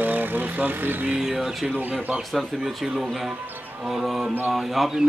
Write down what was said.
بلوچستان سے بھی اچھے لوگ ہیں، پاکستان سے بھی اچھے لوگ ہیں۔ اور یہاں پہ۔